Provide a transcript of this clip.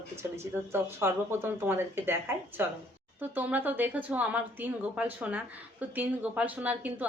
চলেছি। তো সর্বপ্রথম তোমাদেরকে দেখাই, চলো। তো তোমরা তো দেখেছো আমার তিন গোপাল সোনা। তো তিন গোপাল সোনার কিন্তু